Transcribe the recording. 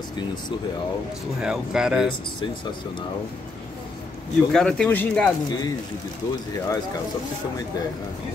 Churrasquinho surreal. Surreal, o cara. Preço sensacional. E o cara tem um gingado, né? Queijo de R$ 12, cara, só pra você ter uma ideia, né?